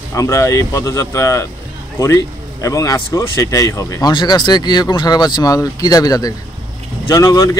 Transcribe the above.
আমরা এই পদযাত্রা করি এবং আজকেও সেটাই হবে। মানুষের কাছ থেকে কীরকম সাড়া পাচ্ছে, কি দাবি তাদের? জনগণকে।